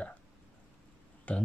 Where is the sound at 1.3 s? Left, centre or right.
Left.